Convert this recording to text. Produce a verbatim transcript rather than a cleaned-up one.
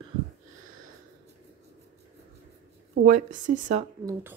Ouais, c'est ça. Donc